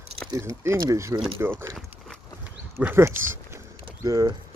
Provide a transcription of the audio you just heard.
is an English running dog, whereas the